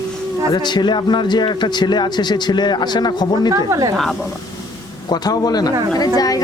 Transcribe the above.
আচ্ছা, ছেলে আপনার যে একটা ছেলে আছে, সে ছেলে আসে না খবর নিতে? না বাবা। কথাও বলে না? জায়গা।